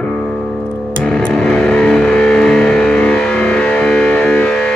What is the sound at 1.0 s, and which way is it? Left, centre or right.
Music, centre.